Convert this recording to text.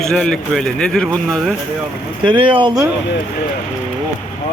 Güzellik böyle. Nedir bunun adı? Tereyağlı.